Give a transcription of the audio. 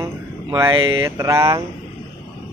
Mulai terang.